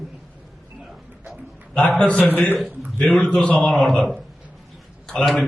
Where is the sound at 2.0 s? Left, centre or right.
Centre.